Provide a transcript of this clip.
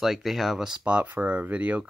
Like they have a spot for a video.